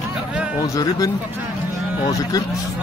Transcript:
Onze Ruben, onze Kurt.